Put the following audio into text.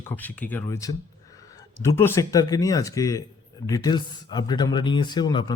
শিক্ষক শিক্ষিকা রয়েছেন। দুটো সেক্টরকে নিয়ে আজকে ডিটেলস আপডেট আমরা নিয়ে এসেছি এবং আপনাদের।